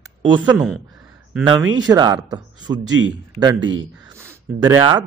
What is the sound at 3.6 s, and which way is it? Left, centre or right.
Speech, right.